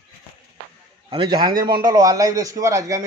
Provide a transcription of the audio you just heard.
আমি Jahangir Mondal, wild life rescuer. আজকে আমি